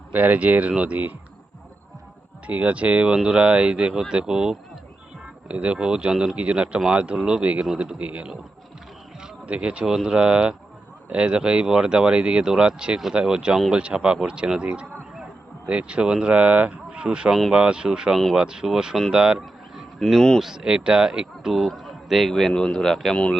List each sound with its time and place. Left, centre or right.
0.1 s speech: right
2.5 s speech: right; by 4.5 s centre
5.2 s speech: right
9.2 s a sound: right
9.8 s speech: centre
20.0 s a man's voice: centre
20.4 s a man's voice: centre